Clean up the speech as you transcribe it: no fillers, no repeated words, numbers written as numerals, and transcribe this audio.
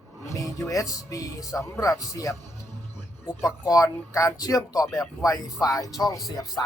มี USB สำหรับเสียบ อุปกรณ์การเชื่อมต่อแบบ Wi-Fi ช่องเสียบ